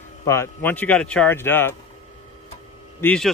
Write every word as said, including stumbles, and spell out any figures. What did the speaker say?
But once you got it charged up, these just